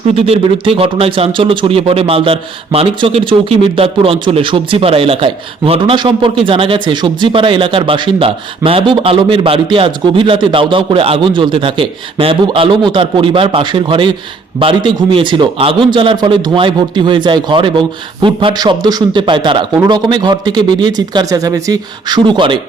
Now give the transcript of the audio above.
দুষ্কৃতীদের বিরুদ্ধে ঘটনায় চাঞ্চল্য ছড়িয়ে পড়ে মালদার মানিকচকের চৌকি মির্দাদপুর অঞ্চলের সবজিপাড়া এলাকায়। ঘটনা সম্পর্কে জানা গেছে, সবজিপাড়া এলাকার বাসিন্দা মেহবুব আলমের বাড়িতে আজ গভীর রাতে দাউ দাউ করে আগুন জ্বলতে থাকে। মেহবুব আলম ও তার পরিবার পাশের ঘরে বাড়িতে ঘুমিয়েছিল। আগুন জ্বালার ফলে ধোঁয়ায় ভর্তি হয়ে যায় ঘর এবং ফুটফাট শব্দ শুনতে পায় তারা। কোনো রকমে ঘর থেকে বেরিয়ে চিৎকার চেঁচামেচি শুরু করে।